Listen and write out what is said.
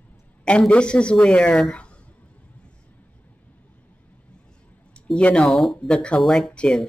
And this is where, you know, the collective